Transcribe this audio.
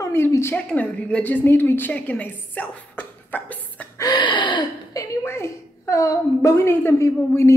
Don't need to be checking other people. They just need to be checking themselves first. Anyway, but we need them people. We need.